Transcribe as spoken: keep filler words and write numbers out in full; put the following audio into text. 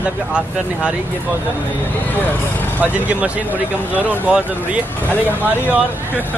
मतलब कि आफ्टर निहारी ये बहुत ज़रूरी है, और जिनकी मशीन थोड़ी कमज़ोर है उनको बहुत ज़रूरी है। हालांकि हमारी और।